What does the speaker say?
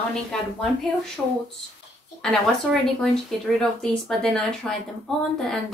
I only got one pair of shorts, and I was already going to get rid of these, but then I tried them on and